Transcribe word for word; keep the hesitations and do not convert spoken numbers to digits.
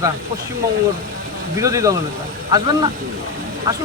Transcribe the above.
পশ্চিমবঙ্গের বিরোধী দলনেতা আসবেন না? আসুন।